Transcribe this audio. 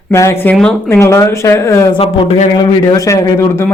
Maximum നിങ്ങളുടെ support കാര്യങ്ങളും video share ചെയ്ത് കൊടുത്ത്.